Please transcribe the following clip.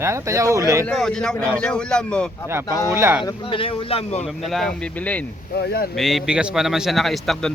Ayan, tayo huli. Ito, di na ako bibili ulam mo. Ayan, pang-ulam. Ano pambili ulam mo? Ulam na lang bibilin. Oh, yan. May bigas pa naman siya naka-stock doon.